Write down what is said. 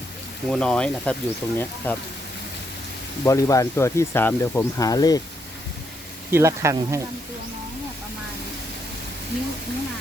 งูน้อยนะครับ อยู่ตรงเนี้ยครับ บริวารตัวที่สามเดี๋ยวผมหาเลข ที่ระฆังให้ ลำตัวน้องเนี่ยประมาณ นิ้วนาง